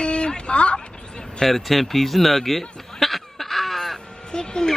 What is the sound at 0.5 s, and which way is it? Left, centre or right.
Speech, left.